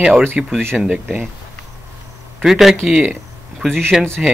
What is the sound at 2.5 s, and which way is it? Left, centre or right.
Speech, centre.